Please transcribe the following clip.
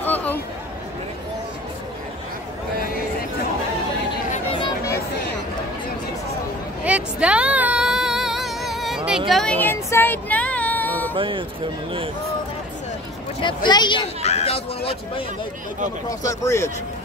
Uh-oh. It's done! They're going inside now. The band's coming next. The player. If you guys want to watch the band, they come across that bridge.